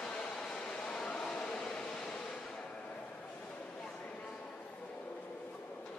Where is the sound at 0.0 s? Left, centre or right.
Centre.